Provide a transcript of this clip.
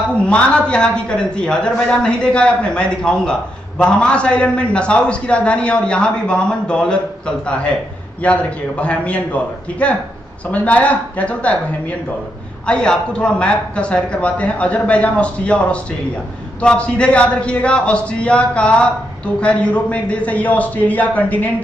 मानत यहाँ की करेंसी है। अजरबैजान नहीं देखा है आपने, मैं दिखाऊंगा। बहामास आइलैंड में नसाउ इसकी राजधानी है और यहाँ भी बहामन डॉलर चलता है, याद रखिएगा, बहामियन डॉलर। ठीक है, समझ में आया क्या चलता है, बहामियन डॉलर। आइए आपको थोड़ा मैप का सैर करवाते हैं। अजरबैजान, ऑस्ट्रिया और ऑस्ट्रेलिया। तो आप सीधे याद रखिएगा, ऑस्ट्रिया का तो खैर यूरोप में एक देश है, ये ऑस्ट्रेलिया कंटिनेंट।